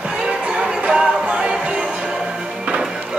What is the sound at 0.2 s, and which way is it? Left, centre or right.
Music, right.